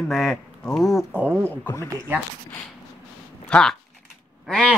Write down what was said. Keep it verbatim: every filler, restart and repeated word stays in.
There. Oh, oh, I'm gonna get ya. Ha!